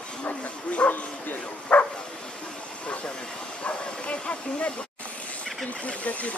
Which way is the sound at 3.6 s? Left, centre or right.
Left.